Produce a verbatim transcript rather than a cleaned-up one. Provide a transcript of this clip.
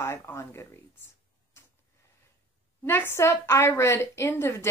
On Goodreads. Next up, I read End of